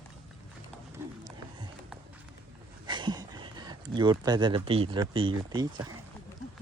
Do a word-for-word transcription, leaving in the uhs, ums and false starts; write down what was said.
หยุดไปแต่ละปีแต่ละปีอยู่ตีจ้ะ.